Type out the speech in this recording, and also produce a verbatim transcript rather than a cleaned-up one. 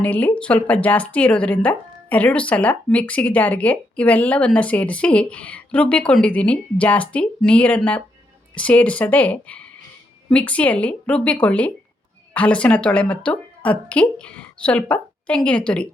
ನಾನಿಲ್ಲಿ ಸ್ವಲ್ಪ ಜಾಸ್ತಿ ಇರೋದರಿಂದ ಎರಡು ಸಲ ಮಿಕ್ಸಿಗೆ ಜಾರಿಗೆ ಇವೆಲ್ಲವನ್ನು ಸೇರಿಸಿ ರುಬ್ಬಿಕೊಂಡಿದ್ದೀನಿ. ಜಾಸ್ತಿ ನೀರನ್ನು ಸೇರಿಸದೆ ಮಿಕ್ಸಿಯಲ್ಲಿ ರುಬ್ಬಿಕೊಳ್ಳಿ. ಹಲಸಿನ ತೊಳೆ ಮತ್ತು ಅಕ್ಕಿ, ಸ್ವಲ್ಪ ತೆಂಗಿನ ತುರಿ.